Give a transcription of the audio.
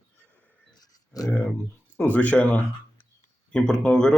Ну, звичайно, імпортного.